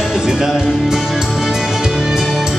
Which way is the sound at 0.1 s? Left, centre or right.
Centre.